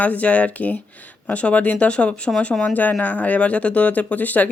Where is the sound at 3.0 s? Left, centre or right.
Left.